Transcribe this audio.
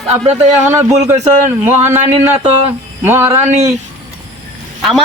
আপনি তো এখনো ভুল করছেন, মহানানি না তো মহারানী। আমার।